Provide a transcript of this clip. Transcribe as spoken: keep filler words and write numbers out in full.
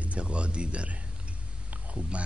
اعتقادی داره. خوب.